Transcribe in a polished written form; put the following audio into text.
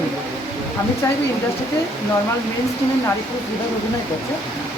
আমি চাইবো ইন্ডাস্ট্রিতে নর্মাল মেন স্ট্রিমের নারী পুরুষ যেভাবে অভিনয় করছে।